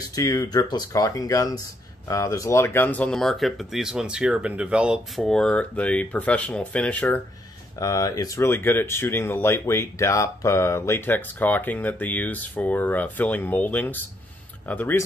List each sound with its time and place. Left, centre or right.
0.1 s speech: centre